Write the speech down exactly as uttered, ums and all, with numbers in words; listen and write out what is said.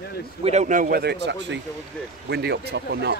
We don't know whether it's actually windy up top or not.